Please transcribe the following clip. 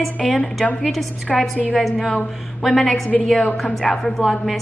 And don't forget to subscribe so you guys know when my next video comes out for Vlogmas.